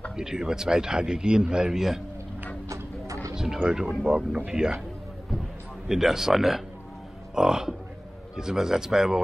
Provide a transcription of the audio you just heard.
Wird hier über 2 Tage gehen, weil wir sind heute und morgen noch hier in der Sonne. Oh, jetzt sind wir seit 2 Wochen.